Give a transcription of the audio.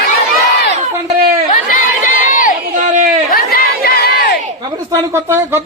కబ్రిస్తాన్ కొత్త.